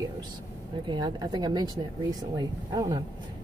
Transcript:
Okay, I think I mentioned that recently. I don't know.